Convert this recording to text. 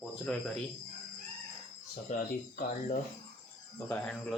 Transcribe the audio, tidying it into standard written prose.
पोचलो आहे घरी. सगळं आधी काढलं बघा, हँड ग्लोव्ह.